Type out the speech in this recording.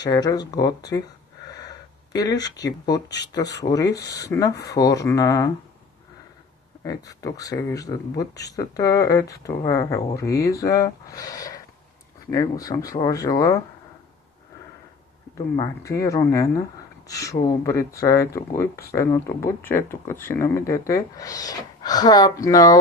Вчера сготвих пилешки бутчета с ориз на фурна. Ето тук се виждат бутчетата, ето това е ориза. В него съм сложила домати, ронена чубрица. Ето го и последното бутче. Ето като сина ми дете хапнал.